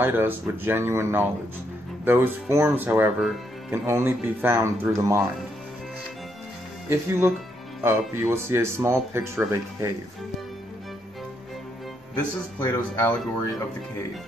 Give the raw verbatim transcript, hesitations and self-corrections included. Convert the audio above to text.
Us with genuine knowledge. Those forms, however, can only be found through the mind. If you look up, you will see a small picture of a cave. This is Plato's allegory of the cave.